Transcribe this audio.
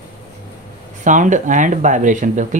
Sound and vibration पे।